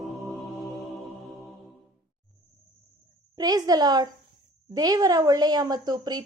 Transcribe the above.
Praise the Lord. ದೇವರ ಒಳ್ಳೆಯ ಮತ್ತು ಪ್ರೀತಿ.